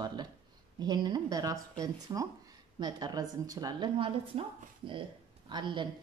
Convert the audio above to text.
ይሄንንም በራሱ በእንትኑ መጠረዝ እንችላለን ማለት ነው። አለን።